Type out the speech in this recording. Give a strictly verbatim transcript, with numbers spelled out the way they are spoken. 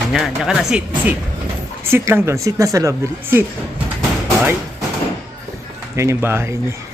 Yan, yan ka na. Sit, sit. Sit lang doon. Sit na sa loob. Dali. Sit. Ay. Yan yung bahay niya.